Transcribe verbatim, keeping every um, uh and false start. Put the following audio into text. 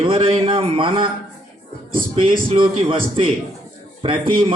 ఎవరైనా మన స్పేస్లోకి వస్తే ప్రతి.